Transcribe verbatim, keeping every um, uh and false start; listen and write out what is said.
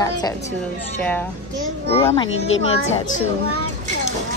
Got tattoos, child. Ooh, I might need to get me a tattoo.